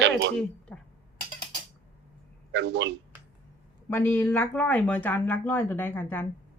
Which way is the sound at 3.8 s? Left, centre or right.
Centre.